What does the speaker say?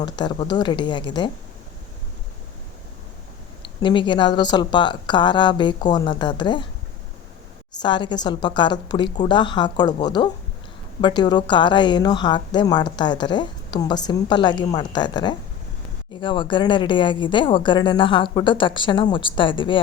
ನೋಡ್ತಾ ಇರ್ಬೋದು, ರೆಡಿಯಾಗಿದೆ. ನಿಮಗೇನಾದರೂ ಸ್ವಲ್ಪ ಖಾರ ಬೇಕು ಅನ್ನೋದಾದರೆ ಸಾರಿಗೆ ಸ್ವಲ್ಪ ಖಾರದ ಪುಡಿ ಕೂಡ ಹಾಕ್ಕೊಳ್ಬೋದು. ಬಟ್ ಇವರು ಖಾರ ಏನೂ ಹಾಕದೆ ಮಾಡ್ತಾಯಿದ್ದಾರೆ, ತುಂಬ ಸಿಂಪಲ್ಲಾಗಿ ಮಾಡ್ತಾಯಿದ್ದಾರೆ. ಈಗ ಒಗ್ಗರಣೆ ರೆಡಿಯಾಗಿದೆ. ಒಗ್ಗರಣೆನ ಹಾಕ್ಬಿಟ್ಟು ತಕ್ಷಣ ಮುಚ್ತಾ ಇದ್ದೀವಿ.